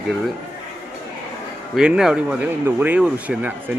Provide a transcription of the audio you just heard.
என்ன அப்படின்னு பார்த்தீங்கன்னா இந்த ஒரே ஒரு விஷயந்தான்.